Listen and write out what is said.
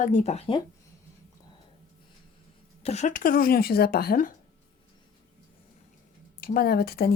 Ładniej pachnie. Troszeczkę różnią się zapachem. Chyba nawet ten.